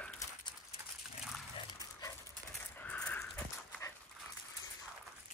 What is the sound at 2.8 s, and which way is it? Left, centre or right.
Dog, centre.